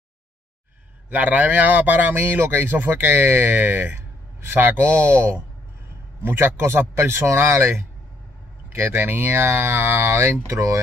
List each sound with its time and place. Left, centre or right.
1.1 s speech: right